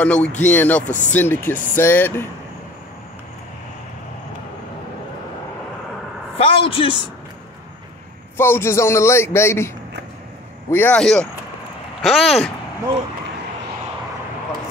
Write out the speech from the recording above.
I know we gearing up for Syndicate Saturday. Folgers. Folgers on the lake, baby. We out here. Huh? No.